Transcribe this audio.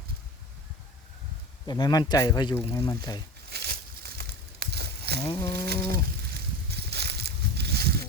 แต่ไม่มั่นใจพยุงไม่มั่นใจ โอ้